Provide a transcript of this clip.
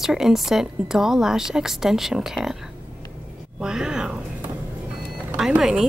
Instant Doll Lash Extension Kit. Wow. I might need